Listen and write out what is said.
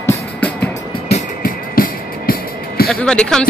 Everybody come